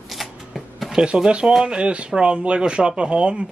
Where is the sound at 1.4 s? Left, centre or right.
Centre.